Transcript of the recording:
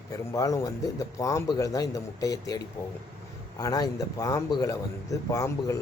பெரும்பாலும் வந்து இந்த பாம்புகள் தான் இந்த முட்டையை தேடி போகும். ஆனால் இந்த பாம்புகளை வந்து பாம்புகள்.